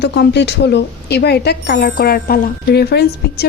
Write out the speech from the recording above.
তো কমপ্লিট হলো, এবার এটা কালার করার পালা। Reference picture.